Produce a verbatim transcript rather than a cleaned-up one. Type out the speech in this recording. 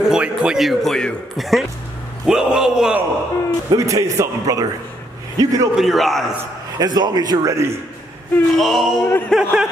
Point, point you, point you. Well, well, well. Let me tell you something, brother. You can open your eyes as long as you're ready. Oh my.